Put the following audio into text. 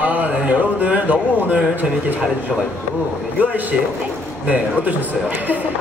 아, 네, 여러분들 너무 오늘 재밌게 잘해주셔가지고 네, 유아이 씨, 네, 어떠셨어요?